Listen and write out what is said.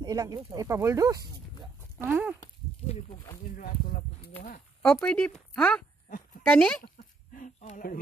Ilang ipabuldos. Ah. Pwede po ang indro ato lapot indo ha. O pwede ha? Kani? Oh.